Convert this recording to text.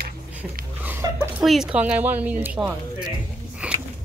Please, Kong, I want a medium schlong.